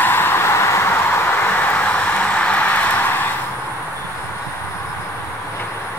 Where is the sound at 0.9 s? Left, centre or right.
Left.